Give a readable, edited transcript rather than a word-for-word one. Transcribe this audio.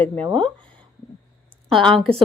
మేము. ఆమెకి.